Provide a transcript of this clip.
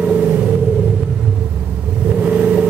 (no speech)